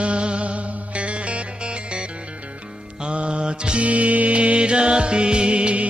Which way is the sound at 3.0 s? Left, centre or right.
Right.